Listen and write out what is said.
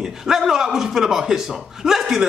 Let them know what you feel about his song. Let's get